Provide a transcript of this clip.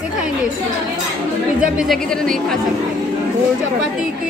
खाएंगे इसको? Pizza pizza की तरह नहीं खा सकते। चपाती की।